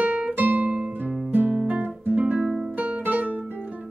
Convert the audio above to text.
(no speech)